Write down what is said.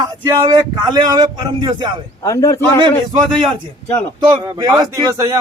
આજે આવે, કાલે આવે, પરમ દિવસે આવે, અંદરથી અમે બેસવા તૈયાર છે. ચાલો. તો વ્યવસ્થિત. દિવસ અહીંયા.